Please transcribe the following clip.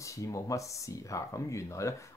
似冇乜事嚇，咁原來咧。